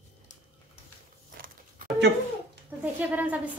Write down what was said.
चुप। तो देखिए फ्रेंड्स अभी।